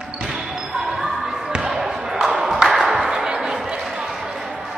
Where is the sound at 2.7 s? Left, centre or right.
Centre.